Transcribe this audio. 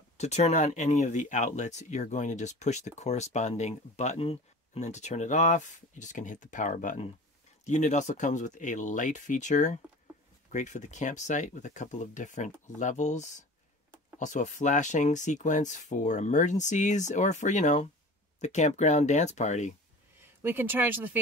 To turn on any of the outlets, you're going to just push the corresponding button, and then to turn it off, you're just going to hit the power button. The unit also comes with a light feature, great for the campsite with a couple of different levels. Also a flashing sequence for emergencies or for, you know, the campground dance party. We can charge the